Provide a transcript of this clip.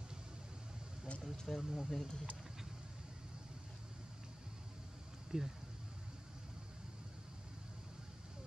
បងទៅឆ្វេងមកនេះទៀត។